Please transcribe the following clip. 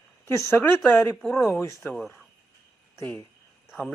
ती सगळी तयारी पूर्ण होईस्तवर ते थांबले.